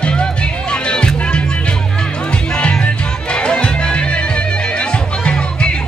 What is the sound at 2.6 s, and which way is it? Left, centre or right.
Music, left.